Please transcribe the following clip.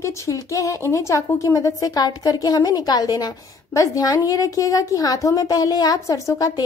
के छिलके हैं इन्हें चाकू की मदद से काट करके हमें निकाल देना है। बस ध्यान ये रखिएगा कि हाथों में पहले आप सरसों का तेल।